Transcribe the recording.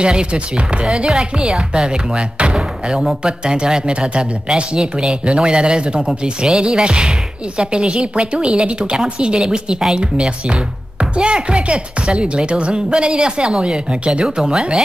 J'arrive tout de suite. Dur à cuire. Pas avec moi. Alors mon pote, t'as intérêt à te mettre à table. Va chier, poulet. Le nom et l'adresse de ton complice. J'ai dit va. Il s'appelle Gilles Poitou et il habite au 46 de la Boustifaille. Merci. Tiens, Cricket. Salut, Glatelson. Bon anniversaire, mon vieux. Un cadeau pour moi? Ouais.